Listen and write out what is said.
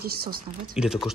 Jakiś sos nawet. Ile to kosztuje?